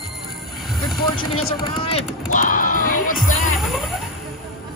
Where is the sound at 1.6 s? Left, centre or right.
Centre.